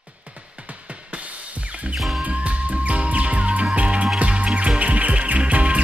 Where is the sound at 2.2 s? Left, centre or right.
Right.